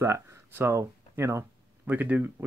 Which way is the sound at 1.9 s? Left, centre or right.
Right.